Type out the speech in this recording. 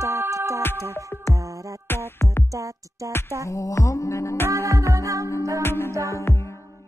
Da da da da da da da da da da.